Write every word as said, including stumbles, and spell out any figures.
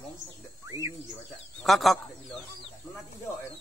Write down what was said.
Ini dia baca. Kakak. Tidak jelas. Mati.